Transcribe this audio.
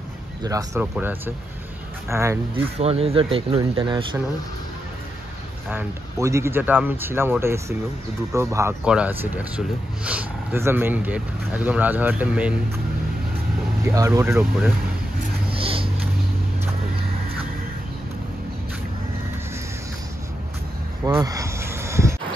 যে রাস্তার ওপরে আছে। And this one is the Techno International. And ওইদিকে যেটা আমি ছিলাম ওটা এসএমইউ, দুটো ভাগ করা আছে actually. This the main gate, একদম রাজারহাটের মেন রোডের ওপরে।